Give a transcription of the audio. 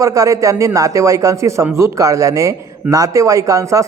प्रकारे त्यांनी नातेवाईकांशी समजूत काढल्याने नातेवाईकांचा.